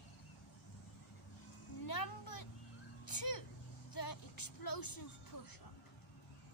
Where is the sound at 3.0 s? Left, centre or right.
Left.